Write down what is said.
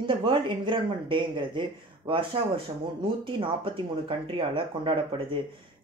இந்த world environment டேங்கிறது வருஷா வருஷமும் 143 கண்ட்ரியால் கொண்டாடப்படுது.